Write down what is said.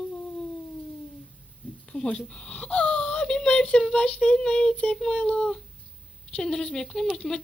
Поможу. О, він миється, ви бачите, він миється, як мило. Ще не розумію, як вони можуть мити.